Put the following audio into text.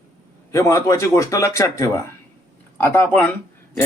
हे महत्वाची गोष्ट लक्षात ठेवा. आता आपण.